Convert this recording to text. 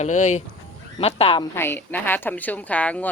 เลย มาตามให้นะคะท่านผู้ชมคะงวด